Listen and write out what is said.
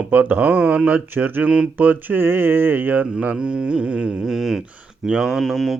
పధాన చరింపచేయనన్ జ్ఞానము.